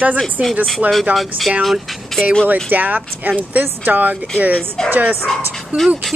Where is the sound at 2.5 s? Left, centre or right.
Right.